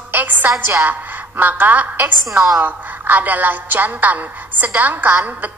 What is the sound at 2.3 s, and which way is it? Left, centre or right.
Speech, right.